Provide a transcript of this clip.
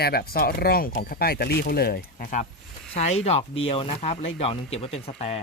แบบเซาะร่องของคาป้าอิตาลีเขาเลยนะครับ ใช้ดอกเดียวนะครับและอีกดอกหนึ่งเก็บไว้เป็น spare.